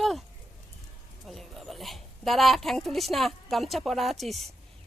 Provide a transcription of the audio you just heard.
বলে বাবালে, দাঁড়া, ঠ্যাং তুলিস না, গামছা পরা আছিস।